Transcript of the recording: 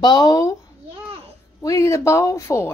Bowl? Yes. What do you need a bowl for?